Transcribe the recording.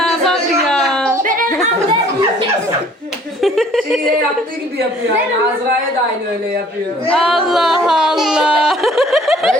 Bak ya. Şeyle yaptığı gibi yapıyor. Yani Azra'ya da aynı öyle yapıyor. Allah Allah.